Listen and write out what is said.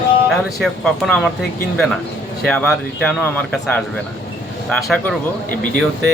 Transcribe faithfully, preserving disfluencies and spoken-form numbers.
তাহলে সে কখনো আমার থেকে কিনবে না, সে আবার রিটার্নও আমার কাছে আসবে না। তা আশা করব এই ভিডিওতে।